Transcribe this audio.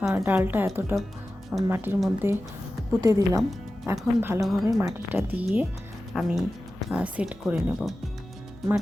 ডালটা এতটা মাটির মধ্যে পুঁতে দিলাম। এখন ভালোভাবে মাটিটা দিয়ে আমি সেট করে নেব।